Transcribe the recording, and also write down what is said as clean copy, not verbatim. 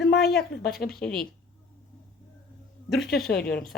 Manyaklık, başka bir şey değil. Dürüstçe söylüyorum sana.